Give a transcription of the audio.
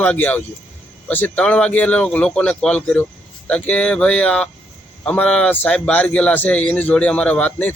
વાગે આવજો. પછી 3 વાગે એ લોકોને કોલ કર્યો તો કે ભાઈ, આ અમારા સાહેબ બહાર ગયેલા છે, એની જોડે અમારે વાત નહીં.